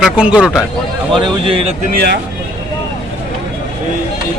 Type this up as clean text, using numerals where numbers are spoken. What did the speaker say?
আপনার কোন গরুটা? আমার ওই যে এটাতে নিয়ে। এই।